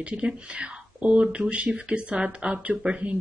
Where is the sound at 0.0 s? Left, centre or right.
Right.